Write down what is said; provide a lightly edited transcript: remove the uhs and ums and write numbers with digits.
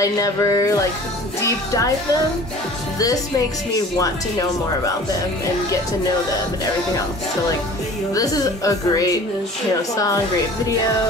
I never like deep dive them. This makes me want to know more about them and get to know them and everything else. So like, this is a great, you know, song, great video.